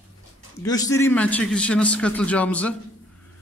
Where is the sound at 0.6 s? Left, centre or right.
Centre.